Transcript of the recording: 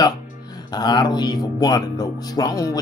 I don't even wanna know what's wrong with.